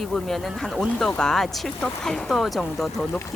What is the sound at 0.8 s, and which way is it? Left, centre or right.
Speech, centre.